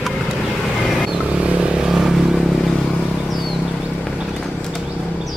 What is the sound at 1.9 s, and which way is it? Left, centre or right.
Vehicle, centre.